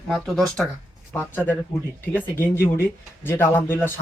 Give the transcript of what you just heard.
মাত্র 10 টাকা। বাচ্চাদের হুডি, ঠিক আছে, গেঞ্জি হুডি, যেটা আলহামদুলিল্লাহ।